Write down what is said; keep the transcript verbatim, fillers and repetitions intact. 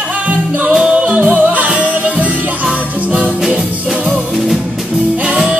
I know. Hallelujah, I just love him so.